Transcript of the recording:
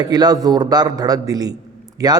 दुचाकीला जोरदार धडक दिली. या.